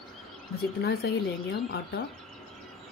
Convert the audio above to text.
बस इतना सा ही लेंगे हम आटा।